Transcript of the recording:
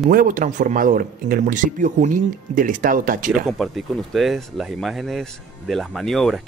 Nuevo transformador en el municipio Junín del estado Táchira. Quiero compartir con ustedes las imágenes de las maniobras.